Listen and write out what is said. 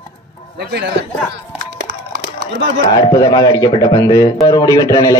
அற்புதமாக அடிக்கப்பட்ட பந்து. ஒரு முடிவற்ற நிலை.